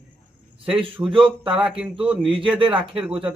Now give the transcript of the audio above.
সেই সুযোগ তারা কিন্তু নিজেদের আখের গোছাতে।